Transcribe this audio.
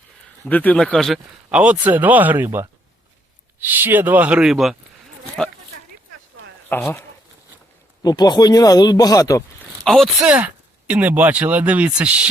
Дитина каже: "А оце два гриба. Ще два гриба". Ага. Ну, плохой не надо, тут багато. А оце і не бачила, дивіться, ще.